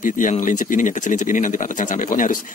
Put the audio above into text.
yang lincip ini, yang kecil lincip ini nanti patah, jangan sampai. Pokoknya harus